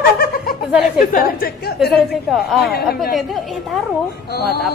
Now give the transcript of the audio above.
Tersalah cakap. Tersalah cakap. Tersalah cakap. Ah, apa tengok-tengok, eh, taro. Oh. Tak.